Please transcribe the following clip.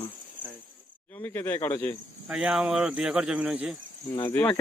ଜମି କେତେ ଏକର ଅଛି? ଆଜ୍ଞା, ଆମର 2 ଏକର ଜମିନ ଅଛି। ନା।